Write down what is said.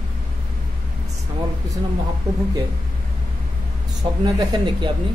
শ্যামল কৃষ্ণ মহাপ্রভুকে স্বপ্নে দেখেন নাকি আপনি?